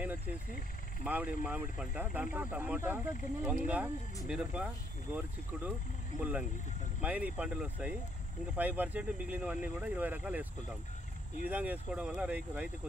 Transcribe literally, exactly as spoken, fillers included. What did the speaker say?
వచ్చేసి మామిడి మామిడి పంట, దాంట్లో టమోటా, వంగ, మిరప, గోరుచిక్కుడు, ముల్లంగి మైన్ ఈ పంటలు వస్తాయి. ఇంకా ఫైవ్ పర్సెంట్ మిగిలినవన్నీ కూడా ఇరవై రకాలు వేసుకుంటాం. ఈ విధంగా వేసుకోవడం వల్ల రైతు రైతుకు.